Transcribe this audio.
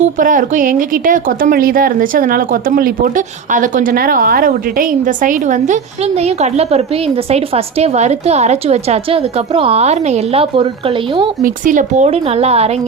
சூப்பராக இருக்கும். எங்ககிட்ட கொத்தமல்லி தான் இருந்துச்சு, அதனால் கொத்தமல்லி போட்டு அதை கொஞ்சம் நேரம் ஆற விட்டுட்டேன். இந்த சைடு வந்து உளுந்தையும் கடலைப்பருப்பையும் இந்த சைடு ஃபஸ்ட்டே வறுத்து அரைச்சி வச்சாச்சு. அதுக்கப்புறம் ஆறின எல்லா பொருட்களையும் மிக்சியில் போட்டு நல்லா அரைங்க.